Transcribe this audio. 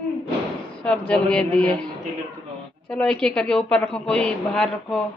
सब जल गए दिए। चलो एक एक करके ऊपर रखो, कोई बाहर रखो।